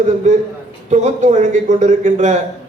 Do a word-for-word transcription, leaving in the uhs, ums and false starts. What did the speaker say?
தந்து தொகுத்து வழங்கிக் கொண்டிருக்கின்ற.